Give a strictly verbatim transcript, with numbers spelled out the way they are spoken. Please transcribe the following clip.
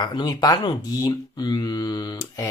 Non mi parlano di mm,